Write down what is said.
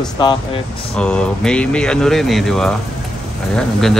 StockX. Oh, may ano rin eh, di ba? Ayan, ang ganda.